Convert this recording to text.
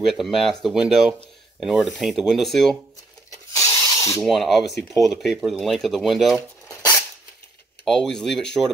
We have to mask the window in order to paint the windowsill. You want to obviously pull the paper the length of the window. Always leave it short.